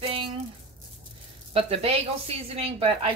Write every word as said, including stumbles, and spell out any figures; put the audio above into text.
Thing but the bagel seasoning, but I